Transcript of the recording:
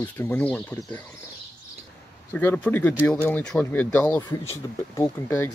The manure and put it down. So I got a pretty good deal. They only charged me $1 for each of the broken bags.